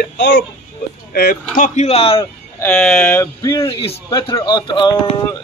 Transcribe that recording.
Our popular beer is better at our.